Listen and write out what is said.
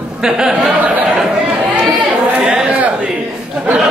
Yes, please.